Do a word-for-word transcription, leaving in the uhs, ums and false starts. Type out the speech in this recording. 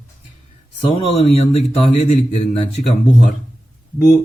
Sauna alanının yanındaki tahliye deliklerinden çıkan buhar bu.